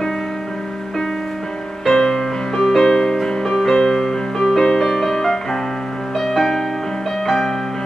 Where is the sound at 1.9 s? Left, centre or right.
Centre.